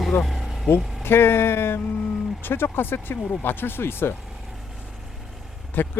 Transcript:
다 목캠 최적화 세팅으로 맞출 수 있어요. 댓글.